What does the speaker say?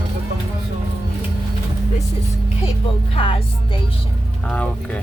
This is cable car station. Ah, ok.